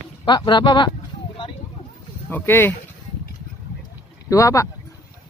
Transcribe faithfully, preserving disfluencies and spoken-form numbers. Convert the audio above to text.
Pak, berapa, Pak? Oke. Dua, Pak.